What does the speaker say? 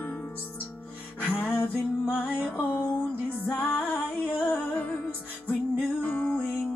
Having my own desires, renewing.